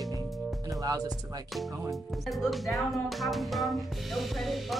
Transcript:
And allows us to like keep going. Look down on, copy from, no credit.